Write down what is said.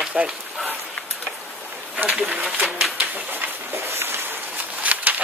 さい。